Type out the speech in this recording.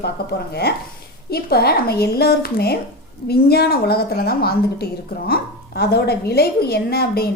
பார்க்க போகிறோங்க. இப்போ நம்ம எல்லாருக்குமே விஞ்ஞான உலகத்தில் தான் வாழ்ந்துக்கிட்டு இருக்கிறோம். அதோட விளைவு என்ன?